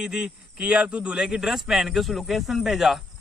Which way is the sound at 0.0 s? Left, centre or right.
Centre.